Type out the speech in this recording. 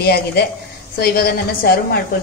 ಆಗಿದೆ. ಸೊ ಇವಾಗ ನಾನು ಸರ್ವ್ ಮಾಡ್ಕೊಳ್ತೀನಿ.